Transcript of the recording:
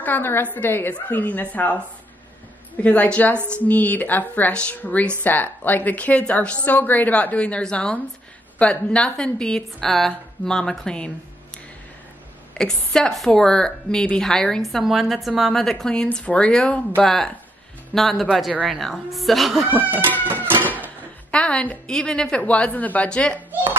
On the rest of the day is cleaning this house because I just need a fresh reset. Like, the kids are so great about doing their zones, but nothing beats a mama clean. Except for maybe hiring someone that's a mama that cleans for you, but not in the budget right now. So, and even if it was in the budget,